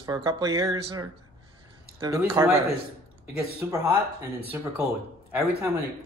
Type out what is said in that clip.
For a couple of years, or the reason why is it gets super hot and then super cold. Every time when it